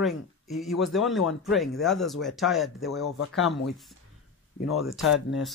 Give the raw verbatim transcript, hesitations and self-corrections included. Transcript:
Praying. He, he was the only one praying. The others were tired. They were overcome with, you know, the tiredness.